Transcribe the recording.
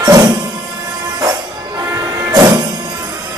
(no speech)